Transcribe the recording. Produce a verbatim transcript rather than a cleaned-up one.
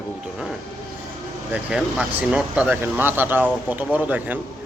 কবুতর। হ্যাঁ, দেখেন মাক্সি নটটা দেখেন, মাথাটা ওর কত বড় দেখেন।